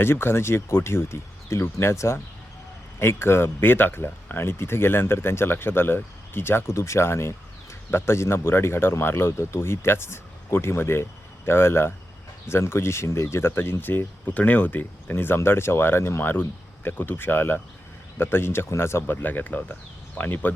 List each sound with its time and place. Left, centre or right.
0.0 s speech: left